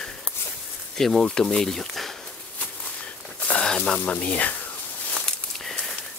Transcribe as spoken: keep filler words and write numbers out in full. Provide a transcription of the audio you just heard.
Che è molto meglio. Ah, mamma mia.